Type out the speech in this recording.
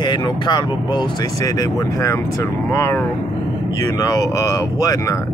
Had no caliper bolts. They said they wouldn't have them till tomorrow, you know, whatnot.